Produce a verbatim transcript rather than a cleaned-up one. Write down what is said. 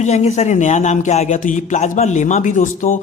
जाएंगे सर ये नया नाम क्या आ गया, तो ये प्लाज्मा लेमा भी दोस्तों।